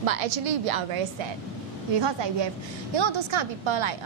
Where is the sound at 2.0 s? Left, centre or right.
Right.